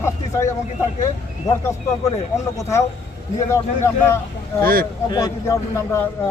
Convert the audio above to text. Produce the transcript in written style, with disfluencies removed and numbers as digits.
শাস্তি চাই এবং কি তাকে বরখাস্ত করে অন্য কোথাও নিয়ে যাওয়ার জন্য আমরা অব্যাহতি দেওয়ার জন্য আমরা।